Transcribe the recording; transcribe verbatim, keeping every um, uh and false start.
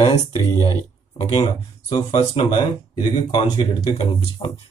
Plus three i, ஓகேங்களா? So first நம்ம இதுக்கு கான்ஜுகேட் எடுத்து கண்டுபிடிச்சிக்கலாம்.